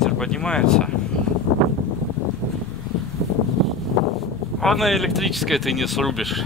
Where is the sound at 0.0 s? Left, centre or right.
Centre.